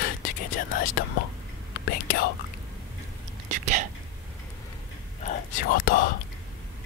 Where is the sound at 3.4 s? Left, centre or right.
Right.